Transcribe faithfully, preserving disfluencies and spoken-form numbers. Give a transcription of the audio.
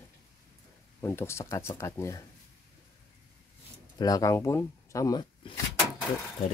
Untuk sekat-sekatnya. Belakang pun sama. Dari.